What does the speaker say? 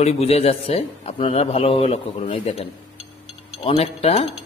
বুঝে যাচ্ছে, আপনারা ভালোভাবে লক্ষ্য করুন। এই দেখেন অনেকটা।